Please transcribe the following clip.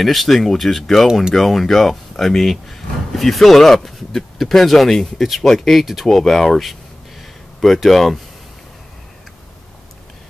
And this thing will just go and go and go. I mean, if you fill it up, depends on the, it's like 8 to 12 hours. But